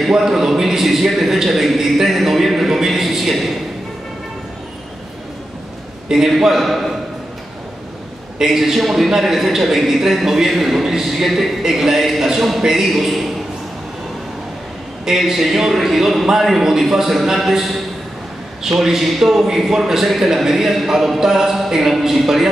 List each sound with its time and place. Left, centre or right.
0.1 s a sound: centre
6.0 s a man's voice: centre
8.4 s a man's voice: centre
15.0 s a man's voice: centre